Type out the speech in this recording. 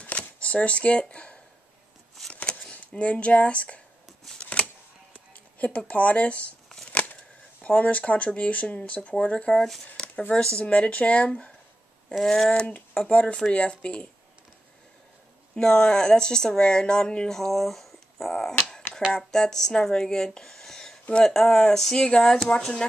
Surskit, Ninjask, Hippopotas, Palmer's Contribution Supporter card, reverse is a Medicham, and a Butterfree FB. No, that's just a rare, not a new holo. Crap, that's not very good. But, see you guys. Watch the next.